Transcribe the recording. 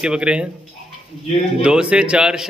के बकरे हैं? ये 2 से 4।